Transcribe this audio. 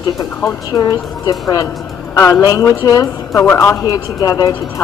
Different cultures, different languages, but we're all here together to tell.